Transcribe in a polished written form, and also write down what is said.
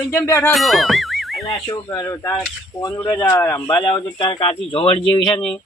કેમ બેઠા છો? અલ્યા, શું કરું, તાર કોનુડો જ રંભા જાવ તો તાર કાચી જોવડ જેવી છે ને.